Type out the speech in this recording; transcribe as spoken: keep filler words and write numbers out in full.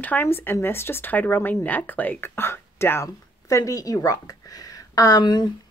Sometimes, and this just tied around my neck, like, oh, damn, Fendi, you rock. Um,